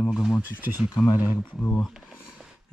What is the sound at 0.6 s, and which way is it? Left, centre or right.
Speech, right.